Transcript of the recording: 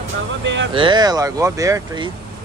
Tava aberto. É, largou aberto aí.